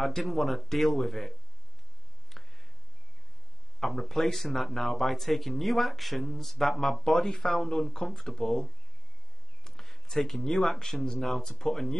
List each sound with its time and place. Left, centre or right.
0.0 s speech: centre
2.2 s a sound: centre
3.8 s speech: centre
9.7 s speech: centre